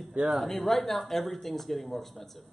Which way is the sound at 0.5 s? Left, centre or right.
Centre.